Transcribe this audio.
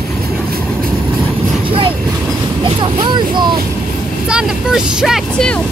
Train. It's a Herzog. It's on the first track too.